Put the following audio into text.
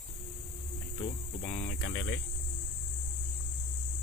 Nah, itu lubang ikan lele.